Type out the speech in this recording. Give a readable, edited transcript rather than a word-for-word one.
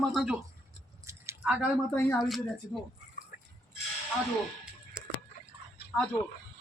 માતા જો, આ ગાય માતા અહીંયા આવી રીતે રહે છે. જો, આ જુઓ, આ જુઓ.